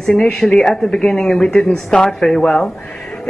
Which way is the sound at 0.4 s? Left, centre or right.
Centre.